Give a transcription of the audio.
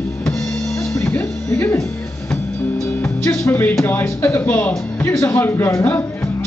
That's pretty good, isn't it? Just for me, guys, at the bar, give us a homegrown, huh?